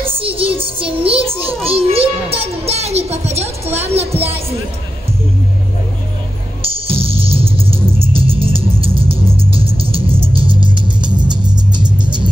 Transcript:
Сидит в темнице и никогда не попадет к вам на праздник.